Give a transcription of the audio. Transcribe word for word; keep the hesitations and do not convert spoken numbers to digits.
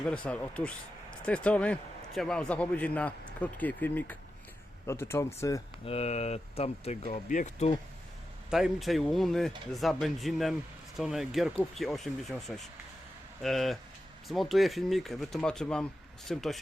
Universal. Otóż z tej strony chciałem Wam zapowiedzieć na krótki filmik dotyczący e, tamtego obiektu, tajemniczej łuny za Będzinem w stronę Gierkówki osiemdziesiąt sześć. E, zmontuję filmik, wytłumaczę Wam, z czym to się